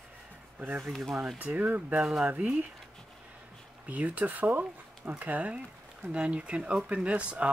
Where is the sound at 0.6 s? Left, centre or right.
Right.